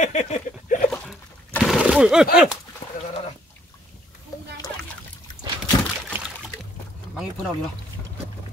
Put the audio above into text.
Ui, ui, ui. Mang ít phân nào đi nào.